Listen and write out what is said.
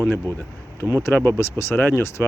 Не буде. Тому треба безпосередньо стверджувати.